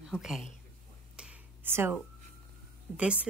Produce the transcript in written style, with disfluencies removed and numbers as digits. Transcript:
Okay, so this